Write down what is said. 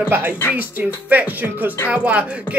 About a yeast infection, cause how I get.